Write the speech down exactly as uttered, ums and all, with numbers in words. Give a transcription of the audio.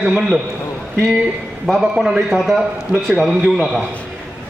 म्हणलं की बाबा, कोणाला इथं आता लक्ष घालून देऊ नका.